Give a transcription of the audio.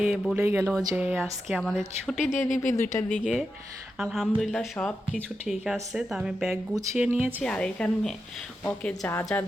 বলেই গেল যে আজকে আমাদের ছুটি দিয়ে দিবি 2টার দিকে। আলহামদুলিল্লাহ সব কিছু ঠিক আছে। তো আমি ব্যাগ গুছিয়ে নিয়েছি, আর এখানে ওকে যা যা।